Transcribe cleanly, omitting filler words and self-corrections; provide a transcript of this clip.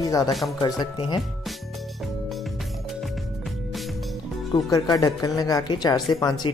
ज़्यादा कम कर सकते हैं। कुकर का ढक्कन लगा के 4 से 5 सीटी।